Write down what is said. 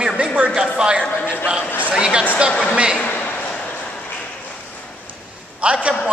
Here, Big Bird got fired by Mitt Romney, so you got stuck with me. I kept